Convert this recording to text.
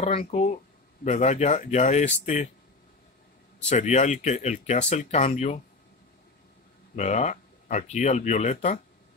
Arrancó, ¿verdad? Ya este sería el que hace el cambio, ¿verdad? Aquí al violeta.